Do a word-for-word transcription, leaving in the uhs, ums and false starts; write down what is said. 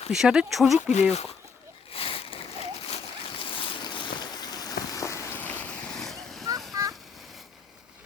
Dışarıda çocuk bile yok.